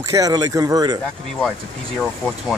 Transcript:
Catalytic converter. That could be why. It's a P0420.